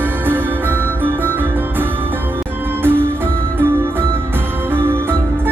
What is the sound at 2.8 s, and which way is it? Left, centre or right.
Music, right.